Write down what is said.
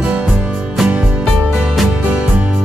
(no speech)